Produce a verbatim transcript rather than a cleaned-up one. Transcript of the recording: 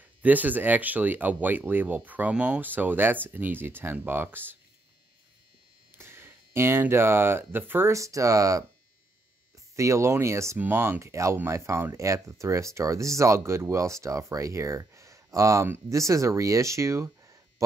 This is actually a white label promo, so that's an easy ten bucks. And uh, the first uh, Thelonious Monk album I found at the thrift store. This is all Goodwill stuff right here. Um, this is a reissue,